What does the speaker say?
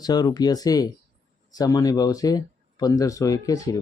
6 રૂપિયા છે. સામાન્ય ભાવ છે 1581.